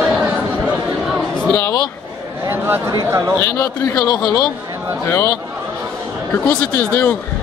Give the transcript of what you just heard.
Zdravo. 1, 2, 3, halo. 1, 2, 3, halo, halo. Evo. Kako se ti je zdel?